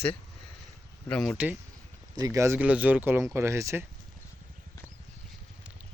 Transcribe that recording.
মোটামুটি এই গাছগুলো জোর কলম করা হয়েছে।